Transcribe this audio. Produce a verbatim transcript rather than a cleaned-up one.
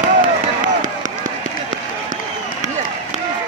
Нет.